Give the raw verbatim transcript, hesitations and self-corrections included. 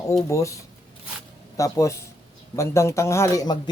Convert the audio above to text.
Ubos. Tapos bandang tanghali mag.